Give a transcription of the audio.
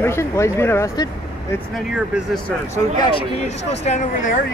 Why he's being arrested? It's none of your business, sir. So actually, can you just go stand over there?